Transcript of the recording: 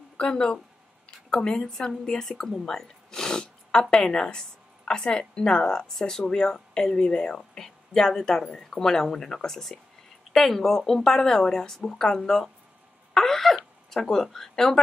Cuando comienzan un día así como mal. Apenas, hace nada, se subió el video. Es ya de tarde, es como la 1, una cosa así. Tengo un par de horas buscando... ¡Ah! Zancudo. Tengo un par